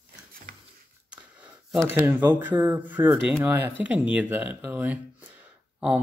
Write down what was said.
Valakut Invoker, Preordain. Oh, I think I needed that, by the way.